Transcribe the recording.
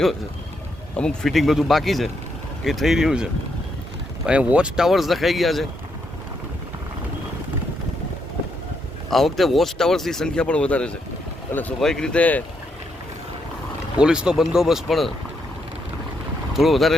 છે. અમુક ફિટિંગ બધું બાકી છે, એ થઈ રહ્યું છે. અહીંયા વોચ ટાવર્સ નખાઈ ગયા છે. આ વખતે વોચ ટાવર્સની સંખ્યા પણ વધારે છે, એટલે સ્વાભાવિક રીતે પોલીસનો બંદોબસ્ત પણ થોડો વધારે.